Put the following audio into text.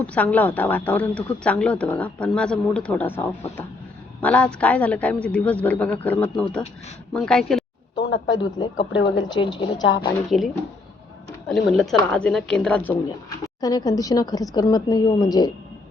खूप चांगला होता, वातावरण तर खूप चांगलं होतं बघा, पण माझा मूड थोडासा ऑफ होता. मला आज काय झालं काय म्हणजे दिवसभर बघा करमत नव्हतं. मग काय केलं, तोंड हातपाय धुतले, कपडे वगैरे चेंज केले, चहा पाणी केली आणि म्हणलं चला आज आहे ना केंद्रात जाऊन या. एखाद्या दिवशी ना खरंच करमत नाही हो, म्हणजे.